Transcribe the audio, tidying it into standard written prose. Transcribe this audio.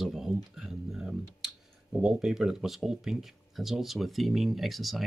Of a wallpaper that was all pink. That's also a theming exercise.